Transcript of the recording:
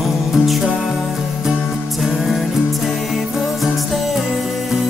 Try turning tables instead.